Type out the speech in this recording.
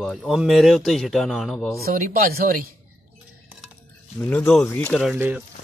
او میرے اتے چھٹا نہ پاؤ۔ سوری بھاجی، سوری۔ مینوں دوزخی کرن ڈئے۔